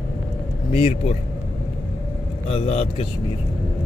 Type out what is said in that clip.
Mirpur, Azad Kashmir.